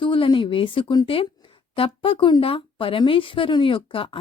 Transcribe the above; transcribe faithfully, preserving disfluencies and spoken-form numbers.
వస్తువులని వేసుకుంటే తప్పకుండా పరమేశ్వరుని యొక్క.